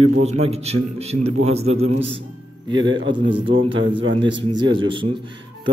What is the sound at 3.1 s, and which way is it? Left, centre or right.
Speech, right.